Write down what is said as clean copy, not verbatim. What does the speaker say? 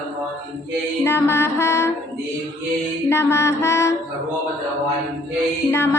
வாகின்யை நமஹ. ஓம் தேவியை நமஹ. சர்வோபதிரவாரிண்யை. நம.